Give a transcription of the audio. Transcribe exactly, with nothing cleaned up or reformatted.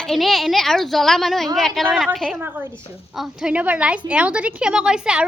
এনে এনে আৰু জ্বলা মানুহ এনেকে একেলগে নাখে। ক্ষমা কৰি দিছো। অঁ, ধন্যবাদ ৰাইজ। এওঁ যদি ক্ষমা কৰিছে আৰু।